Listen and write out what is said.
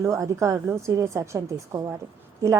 అధికారులు serious action తీసుకోవాలి. ఇలా.